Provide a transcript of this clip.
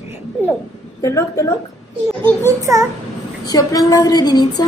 Nu. Deloc, deloc? Grădiniță. Și eu plâng la grădiniță?